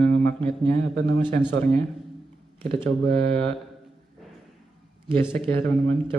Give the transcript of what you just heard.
Magnetnya, apa nama sensornya. Kita coba gesek ya teman-teman.